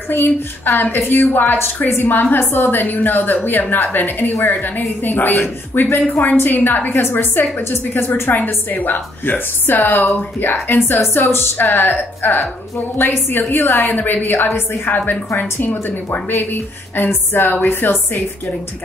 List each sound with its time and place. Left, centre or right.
0.1 s a woman's voice: left
7.0 s a woman's voice: left
14.9 s a woman's voice: left